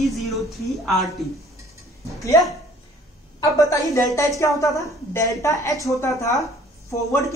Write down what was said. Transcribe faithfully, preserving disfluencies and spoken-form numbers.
Zero three R T. Clear? अब बताइए delta H क्या होता था? डेल्टा एच होता था फॉरवर्ड।